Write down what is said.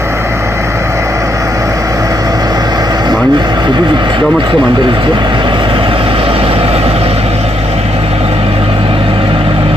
많이 두둑이 기가 막히게 만들어졌죠.